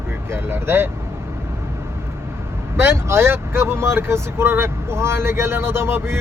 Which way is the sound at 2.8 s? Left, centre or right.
Right.